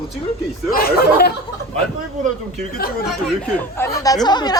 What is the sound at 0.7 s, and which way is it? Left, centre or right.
Speech, left.